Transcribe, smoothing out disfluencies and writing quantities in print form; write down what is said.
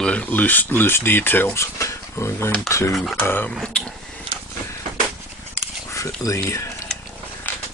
The loose details. We're going to fit the